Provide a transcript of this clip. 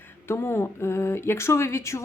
Тому, якщо ви відчуваєте,